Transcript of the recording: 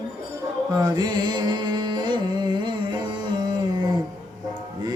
হরে।